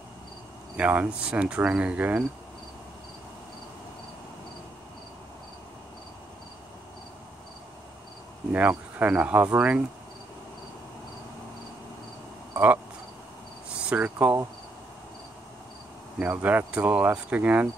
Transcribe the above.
Now I'm centering again. Now kind of hovering. Up, circle. Now back to the left again.